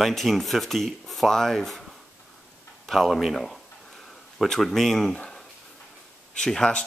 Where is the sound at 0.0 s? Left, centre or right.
Centre.